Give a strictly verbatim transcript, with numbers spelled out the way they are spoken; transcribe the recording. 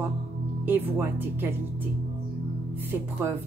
Et vois tes qualités. Fais preuve.